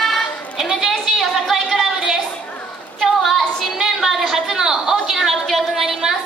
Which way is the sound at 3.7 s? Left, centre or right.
Centre.